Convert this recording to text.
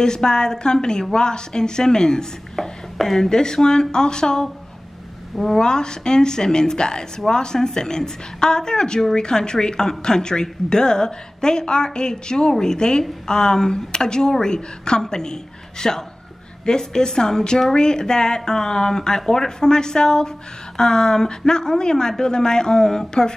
Is by the company Ross and Simmons. And this one also Ross and Simmons, guys. Ross and Simmons. They're a jewelry country, duh. They are a jewelry. They a jewelry company. So this is some jewelry that I ordered for myself. Not only am I building my own perfume